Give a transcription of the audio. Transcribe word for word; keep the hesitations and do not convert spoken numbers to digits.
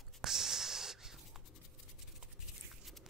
X.